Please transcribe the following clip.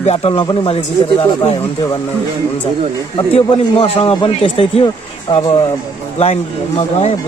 ब्याटलमा पनि मैले जितेर जान पाए हुन्थ्यो भन्ने हुन्छ। त्यो पनि मसँग पनि त्यस्तै थियो। अब ब्लाइन्डमा गएँ।